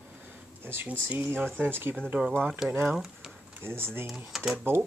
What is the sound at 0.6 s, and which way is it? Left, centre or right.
Speech, right.